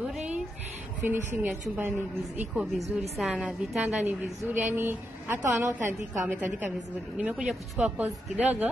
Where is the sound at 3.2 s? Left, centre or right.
Centre.